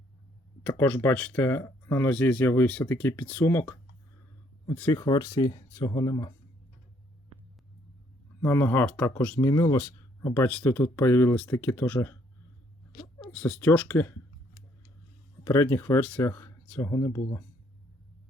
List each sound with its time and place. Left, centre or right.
0.6 s speech: centre
8.4 s speech: centre
13.3 s speech: centre
15.4 s speech: centre